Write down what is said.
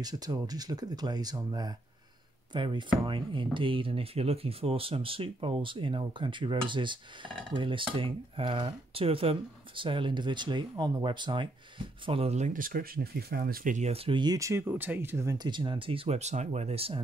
At all. Just look at the glaze on there. Very fine indeed. And if you're looking for some soup bowls in Old Country Roses, we're listing two of them for sale individually on the website. Follow the link description if you found this video through YouTube. It will take you to the Vintage and Antiques website where this and